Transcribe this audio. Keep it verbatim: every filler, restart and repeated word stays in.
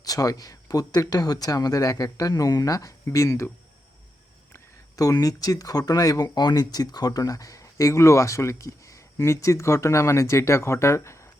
ছয়। প্রত্যেকটা হচ্ছে আমাদের এক একটা নমুনা বিন্দু। তো নিশ্চিত ঘটনা এবং অনিশ্চিত ঘটনা এগুলো আসলে কি? নিশ্চিত ঘটনা মানে যেটা ঘটার।